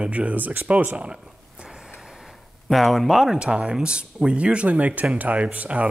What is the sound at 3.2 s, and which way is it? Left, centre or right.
Speech, centre.